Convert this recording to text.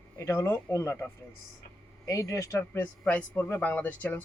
এটা হলো ওড়নাটা ফ্রেন্ডস। এই ড্রেসটার প্রাইস পড়বে বাংলাদেশ চ্যালেঞ্জ।